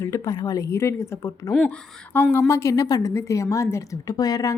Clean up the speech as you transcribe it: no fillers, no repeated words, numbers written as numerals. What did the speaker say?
சொல்லிட்டு பரவாயில்ல ஹீரோயினுக்கு சப்போர்ட் பண்ணவும் அவங்க அம்மாவுக்கு என்ன பண்ணுறதுன்னு தெரியாமல் அந்த இடத்த விட்டு போயிடுறாங்க.